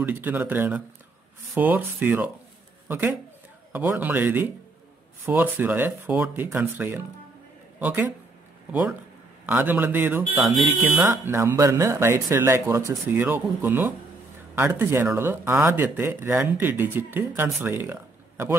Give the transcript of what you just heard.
Digit എന്ന് എത്രയാണ്? 40. Okay, അപ്പോൾ നമ്മൾ എഴുതി 40, അതായത് 40 കൺസിഡർ ചെയ്യുന്നു. ഓക്കെ, അപ്പോൾ ആദ്യം നമ്മൾ എന്ത് ചെയ്തു? തന്നിരിക്കുന്ന നമ്പറിന് റൈറ്റ് സൈഡിലായി കുറച്ച് 0 കൊടുക്കുന്നു. അടുത്ത് ചെയ്യാനുള്ളത് ആദ്യത്തെ 2 ഡിജിറ്റ് കൺസിഡർ ചെയ്യുക. അപ്പോൾ